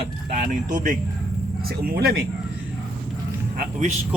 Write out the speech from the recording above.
Ano yung tubig. Kasi umulan eh. Wish ko.